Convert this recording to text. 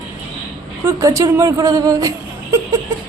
পুরো কচুরমার করে দেবো।